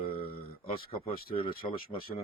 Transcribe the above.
Az kapasiteyle çalışmasının.